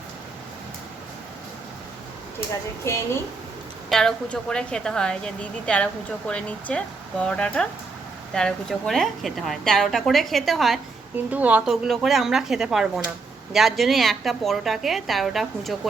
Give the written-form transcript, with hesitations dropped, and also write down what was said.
ঠিক আছে, খেয়ে নিই। 13 কুচো করে খেতে হয়, যে দিদি 13 কুচো করে নিচ্ছে পরোটাটা, 13 কুচো করে খেতে হয়, 13টা করে খেতে হয়, কিন্তু অতগুলো করে আমরা খেতে পারবো না, যার জন্যে একটা পরোটাকে 13টা কুচো করে।